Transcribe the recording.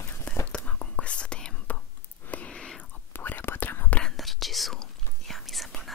Mi hanno detto, ma con questo tempo. Oppure potremmo prenderci su. Io mi sembra una.